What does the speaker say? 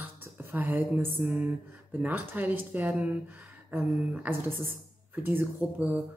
Machtverhältnissen benachteiligt werden. Also dass es für diese Gruppe